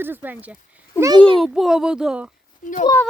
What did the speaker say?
Bence. Bu havada. Bu.